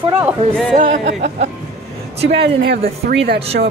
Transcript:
$4. Yay. Too bad I didn't have the three that show up.